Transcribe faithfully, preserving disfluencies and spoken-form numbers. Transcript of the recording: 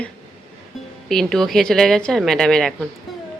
পিন্টুও খেয়ে চলে গেছে, আর ম্যাডামের এখন।